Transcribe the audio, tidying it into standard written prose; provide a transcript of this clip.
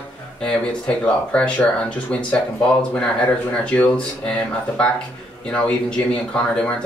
We had to take a lot of pressure and just win second balls, win our headers, win our duels at the back. You know, even Jimmy and Connor, they weren't